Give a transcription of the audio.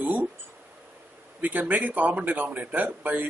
We can make a common denominator by